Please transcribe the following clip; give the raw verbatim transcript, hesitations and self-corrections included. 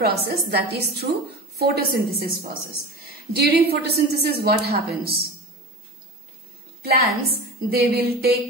Process, that is through photosynthesis process. During photosynthesis, what happens? Plants, they will take